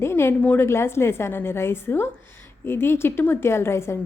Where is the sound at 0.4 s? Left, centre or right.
Left.